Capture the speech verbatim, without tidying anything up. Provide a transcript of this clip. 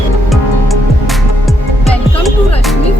Welcome to Rashmi.